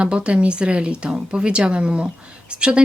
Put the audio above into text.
Nabotem Izraelitą. Powiedziałem mu: sprzedaj